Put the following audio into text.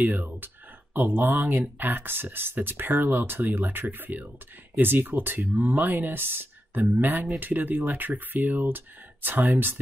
Field along an axis that's parallel to the electric field is equal to minus the magnitude of the electric field times